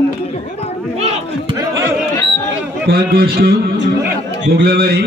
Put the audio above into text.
Point goes to Boglabari.